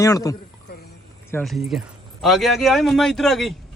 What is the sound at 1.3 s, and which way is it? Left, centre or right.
A man's voice, centre.